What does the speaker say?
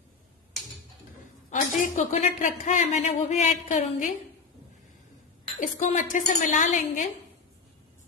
और जो कोकोनट रखा है मैंने वो भी ऐड करूंगी। इसको हम अच्छे से मिला लेंगे।